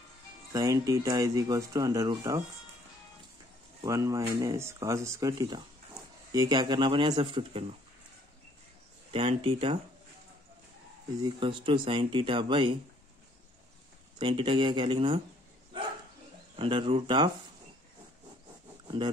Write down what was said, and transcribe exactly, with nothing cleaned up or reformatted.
Sine theta is equals to under root of one minus cos square theta. ये क्या करना अपन यहाँ substitute करना, tan theta is equals to sine theta by sine theta क्या क्या लिखना, under root of under.